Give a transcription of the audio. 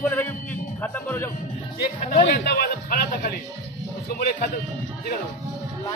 बोले थे कि खत्म करो, जब केक खत्म हो गया तब सब खड़ा था खाली, उसको बोले खत्म करो।